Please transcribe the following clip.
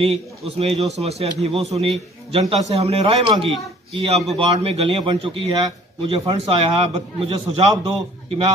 उसमें जो समस्या थी वो सुनी। जनता से हमने राय मांगी कि अब वार्ड में गलियां बन चुकी है, मुझे फंड्स आया है, मुझे सुझाव दो कि मैं।